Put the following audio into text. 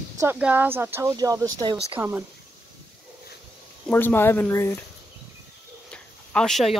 What's up, guys? I told y'all this day was coming. Where's my Evinrude? I'll show y'all.